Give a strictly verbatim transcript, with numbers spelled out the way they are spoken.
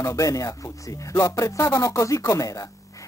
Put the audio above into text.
Bene a Fuzzi, lo apprezzavano così com'era.